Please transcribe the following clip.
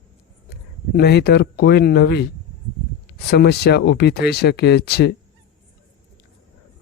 નહીંતર કોઈ નવી સમસ્યા ઊભી થઈ શકે છે.